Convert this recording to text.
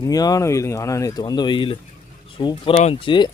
உண்மையான வெயிலுங்க. ஆனால் நேற்று வந்த வெயில் சூப்பராக இருந்துச்சு.